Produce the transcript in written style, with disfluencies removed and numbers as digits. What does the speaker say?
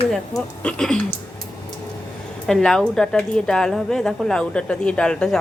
দেখো লাউ ডাঁটা দিয়ে ডাল হবে। দেখো লাউ ডাঁটা দিয়ে ডালটা।